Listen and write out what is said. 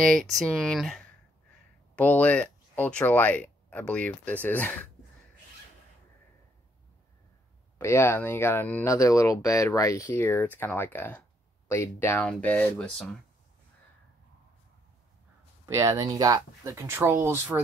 18 Bullet Ultralite, I believe this is. But yeah, and then you got another little bed right here. It's kind of like a laid down bed with some. But yeah, and then you got the controls for